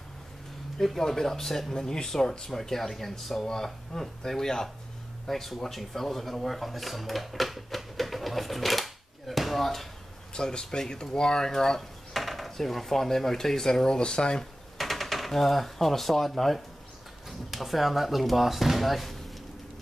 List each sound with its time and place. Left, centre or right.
0.7 s speech: centre
5.2 s speech: centre
10.3 s speech: centre
12.1 s speech: centre
14.8 s speech: centre